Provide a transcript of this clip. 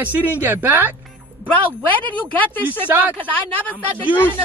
She didn't get back? Bro, where did you get this shit from? Because I never said this shit in the